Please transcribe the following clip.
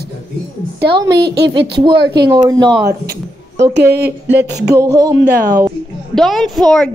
Tell me if it's working or not. Okay, let's go home now. Don't forget.